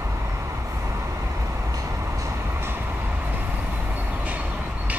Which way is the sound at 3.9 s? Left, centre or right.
Right.